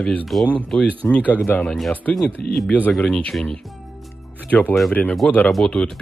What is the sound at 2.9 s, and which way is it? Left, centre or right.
Speech, left.